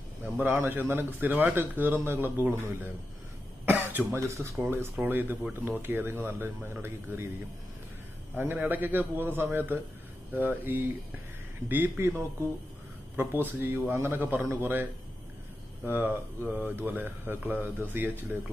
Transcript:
മെമ്പറാണ്, പക്ഷെ എന്നാലും സ്ഥിരമായിട്ട് കയറുന്ന ക്ലബ്ബുകളൊന്നും ഇല്ലായിരുന്നു. ചുമ്മാ ജസ്റ്റ് സ്ക്രോൾ ചെയ്ത് പോയിട്ട് നോക്കി ഏതെങ്കിലും നല്ല ചുമ്മാ ഇങ്ങനെ ഇടയ്ക്ക് കയറിയിരിക്കും. അങ്ങനെ ഇടയ്ക്കൊക്കെ പോകുന്ന സമയത്ത് ഈ DP നോക്കൂ, പ്രപ്പോസ് ചെയ്യൂ അങ്ങനെയൊക്കെ പറഞ്ഞ് കുറേ ഇതുപോലെ ഇത് CHൽ.